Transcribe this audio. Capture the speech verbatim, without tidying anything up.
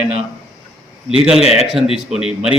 ఆయన లీగల్గా యాక్షన్ తీసుకొని మరి.